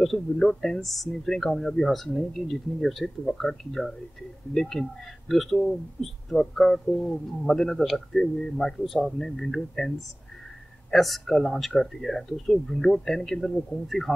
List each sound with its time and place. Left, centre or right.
0.0 s speech: centre